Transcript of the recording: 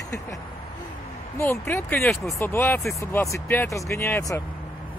Ну, он прет, конечно, 120, 125 разгоняется.